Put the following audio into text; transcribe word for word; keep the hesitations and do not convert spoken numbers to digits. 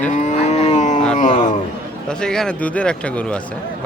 আট দাঁত। দর্শক, এখানে দুধের একটা গরু আছে।